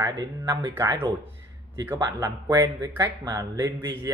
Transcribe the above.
Đến 50 cái rồi thì các bạn làm quen với cách mà lên video.